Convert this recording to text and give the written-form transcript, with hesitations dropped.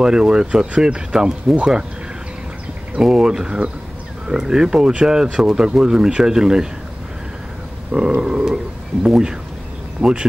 Сваривается цепь, там ухо. Вот. И получается вот такой замечательный буй. Очень.